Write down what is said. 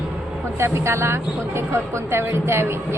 कोणत्या पिकाला कोणते खत कोणत्या वेळी द्यावे.